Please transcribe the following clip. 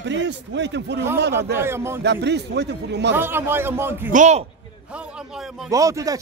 Priest waiting for your mother there. The priest waiting for your mother. How am I a monkey? Go. How am I a monkey? Go to the